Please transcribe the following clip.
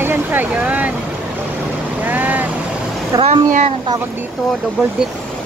Ayan siya, yan. Yan. Tram yan, ang tawag dito, double deck.